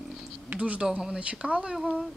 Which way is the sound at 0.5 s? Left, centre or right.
Right.